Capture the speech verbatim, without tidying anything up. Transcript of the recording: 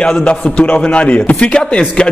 Da futura alvenaria. E fique atento que a